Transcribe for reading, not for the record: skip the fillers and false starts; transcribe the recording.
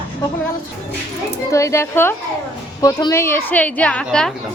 তো এই দেখো প্রথমেই এসে এই যে আঁকা।